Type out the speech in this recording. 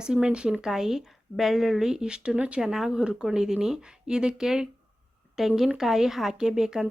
ಹಸಿಮೆಣ್ಸಿನ್ಕಾಯಿ, ಬೆಳ್ಳುಳ್ಳಿ ಇಷ್ಟನ್ನು ಚೆನ್ನಾಗಿ ಹುರ್ಕೊಂಡಿದ್ದೀನಿ. ಇದಕ್ಕೆ ತೆಂಗಿನಕಾಯಿ ಹಾಕೇಬೇಕಂತ.